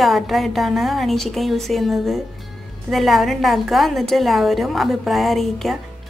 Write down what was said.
സ്റ്റാർട്ടറായിട്ടാണ് honey chicken use ചെയ്യുന്നത്. ഇതെല്ലാവരും ഉണ്ടാക്കുക, എന്നിട്ട് എല്ലാവരും അഭിപ്രായം അറിയിക്കുക.